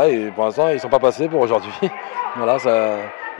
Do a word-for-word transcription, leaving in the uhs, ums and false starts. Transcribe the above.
Et pour l'instant, ils ne sont pas passés pour aujourd'hui. Voilà, ça.